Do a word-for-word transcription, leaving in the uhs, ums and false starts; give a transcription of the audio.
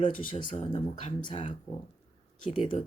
불러주셔서 너무 감사하고 기대도.